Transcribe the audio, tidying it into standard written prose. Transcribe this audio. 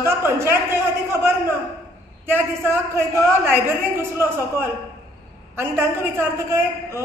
म्हाका पंचायत खंय आहा ती खबर ना. त्या दिसा खंय तो लायब्ररीन घुसलो सकल आनी तांकां विचारता खंय.